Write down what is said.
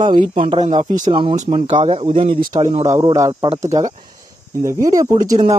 Wait பண்ணுறேன் இந்த official அனௌன்ஸ்மெண்ட்காக, Udhayanidhi ஸ்டாலினோட அவரோட படத்துக்காக. இந்த வீடியோ பிடிச்சிருந்தா.